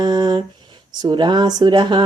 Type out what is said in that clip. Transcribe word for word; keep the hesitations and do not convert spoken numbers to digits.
सुरासुरः।